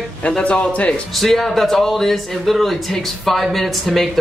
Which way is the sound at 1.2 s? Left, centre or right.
Centre.